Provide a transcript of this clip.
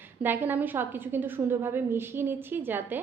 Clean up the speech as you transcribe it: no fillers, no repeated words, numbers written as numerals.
দেখেন আমি সব কিছু কিন্তু সুন্দরভাবে মিশিয়ে নিচ্ছি যাতে